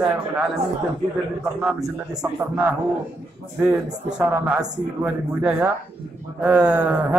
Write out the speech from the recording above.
رب العالمين، تنفيذا للبرنامج الذي سطرناه بالاستشارة مع السيد والي الولاية.